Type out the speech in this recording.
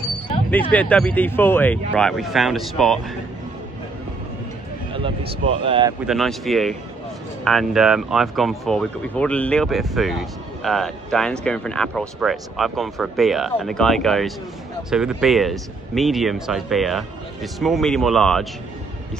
Needs to be a WD-40. Right, we found a spot. A lovely spot there with a nice view. And I've gone for, we've ordered a little bit of food. Diane's going for an Aperol Spritz. I've gone for a beer. And the guy goes, so with the beers, medium-sized beer, is small, medium or large. He